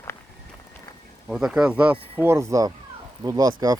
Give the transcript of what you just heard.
Отака ЗАЗ Форза. Будь ласка,